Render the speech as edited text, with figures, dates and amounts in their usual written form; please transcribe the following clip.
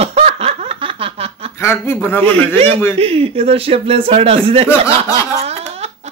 Heart bi banabo najane moi. Etu shapeless heart ase de.